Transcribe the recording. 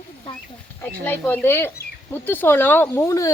ஆக்சுவலாக இப்போ வந்து முத்து சோளம் 3.